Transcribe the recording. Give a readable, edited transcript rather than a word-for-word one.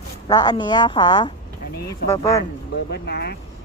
แล้วอันนี้อะคะ อันนี้ Bourbon Bourbon นะ